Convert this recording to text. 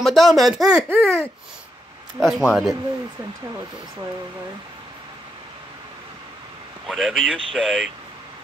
I'm a dumbass. That's why I didn't. Lose intelligence level there. Whatever you say.